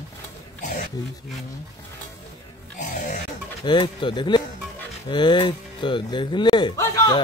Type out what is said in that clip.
এই তো দেখলে, এই তো দেখলে।